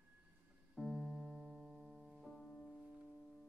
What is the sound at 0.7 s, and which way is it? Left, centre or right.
Piano, centre.